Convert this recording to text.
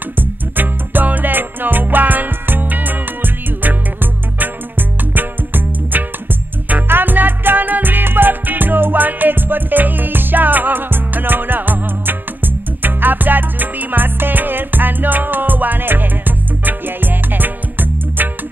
Don't let no one fool you. I'm not gonna live up to no one expectation. No, no. I've got to be myself and no one else. Yeah, yeah.